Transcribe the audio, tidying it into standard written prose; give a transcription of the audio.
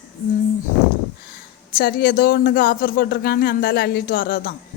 சரி, ஏதோ ஒன்றுக்கு ஆஃபர் போட்டிருக்கான்னு அந்தால அள்ளிட்டு வர்றதுதான்.